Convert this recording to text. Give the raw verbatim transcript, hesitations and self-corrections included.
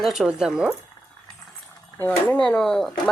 చూద్దాము. ఇవన్నీ నేను.